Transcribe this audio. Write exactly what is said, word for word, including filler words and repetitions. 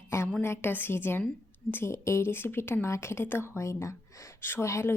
এমন একটা সিজন যে এই রেসিপিটা না খেলে তো হয় না। So hello.